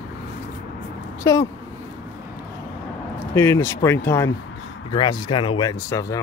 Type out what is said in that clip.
So, maybe in the springtime, the grass is kind of wet and stuff, so I